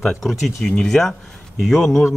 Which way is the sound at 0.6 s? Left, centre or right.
Centre.